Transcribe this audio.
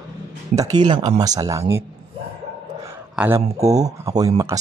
Dakilang Ama sa Langit, alam ko ako'y